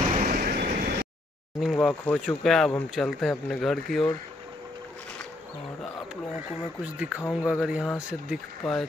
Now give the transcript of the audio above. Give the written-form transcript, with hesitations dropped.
Morning walk हो चुका है, अब हम चलते हैं अपने घर की ओर। और आप लोगों को मैं कुछ दिखाऊंगा अगर यहाँ से दिख पाए।